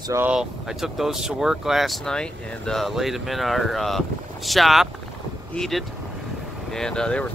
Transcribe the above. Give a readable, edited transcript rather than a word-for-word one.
So I took those to work last night and laid them in our shop, heated, and they were